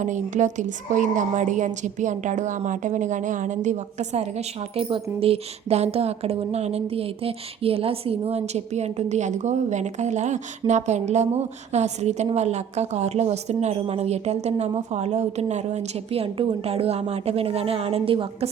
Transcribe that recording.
మన ఇంట్లో తెలిసిపోయింది అమ్మాడి అని చెప్పి అంటాడు. ఆ మాట వినగానే ఆనంది ఒక్కసారిగా షాక్ అయిపోతుంది. దాంతో అక్కడ ఉన్న ఆనంది అయితే ఎలా సీను అని చెప్పి అంటుంది. అదిగో వెనకాల నా పెండ్లము శ్రీతన్ వాళ్ళ అక్క కారులో వస్తున్నారు, మనం ఎటు వెళ్తున్నామో ఫాలో అవుతున్నారు అని చెప్పి అంటూ ఉంటాడు. ఆ మాట వినగానే ఆనంది ఒక్క.